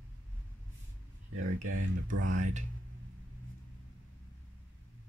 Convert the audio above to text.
Here again, the bride.